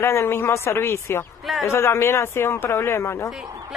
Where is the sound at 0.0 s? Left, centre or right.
Left.